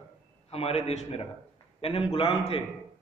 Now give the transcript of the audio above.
हमारे देश में रहा। यानी हम गुलाम थे।